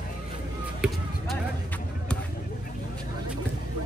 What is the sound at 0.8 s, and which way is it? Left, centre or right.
Basketball bounce, centre.